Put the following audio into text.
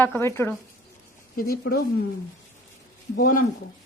అక్క పెట్టుడు? ఇది ఇప్పుడు బోనంకు.